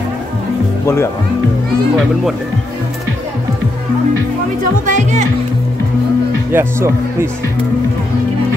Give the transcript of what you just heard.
ບໍ່ເລືອກຫວາ? ໂອ້ຍ ມັນໝົດເດ້. Want me to double bag it? Yes, sure, please.